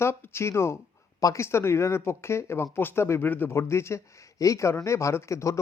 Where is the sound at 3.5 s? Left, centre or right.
Left.